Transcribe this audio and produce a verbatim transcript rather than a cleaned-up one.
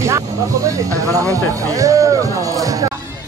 È veramente figo.